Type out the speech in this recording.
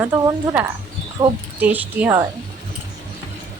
তো বন্ধুরা, খুব টেস্টি হয়।